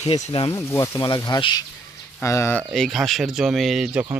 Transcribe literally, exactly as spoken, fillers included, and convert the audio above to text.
খেয়েছিলাম গুয়াতেমালা ঘাস। এই ঘাসের জমি যখন।